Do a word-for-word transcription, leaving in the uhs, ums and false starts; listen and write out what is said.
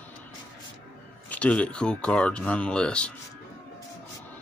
Still get cool cards nonetheless.